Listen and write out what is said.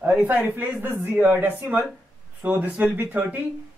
If I replace this decimal, so this will be 30.